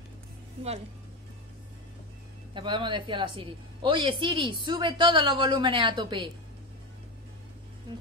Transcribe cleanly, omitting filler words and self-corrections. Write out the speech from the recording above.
Vale. Le podemos decir a la Siri: oye Siri, sube todos los volúmenes a tope.